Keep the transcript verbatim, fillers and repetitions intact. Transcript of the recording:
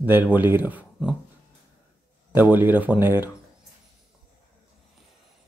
Del bolígrafo, ¿no? Del bolígrafo negro.